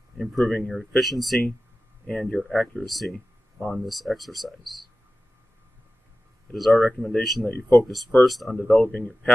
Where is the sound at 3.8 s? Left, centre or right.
Centre.